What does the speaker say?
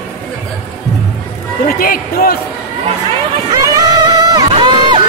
Terus, Cik, terus. Ayo.